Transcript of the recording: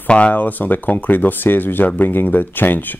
Files, on the concrete dossiers which are bringing the change.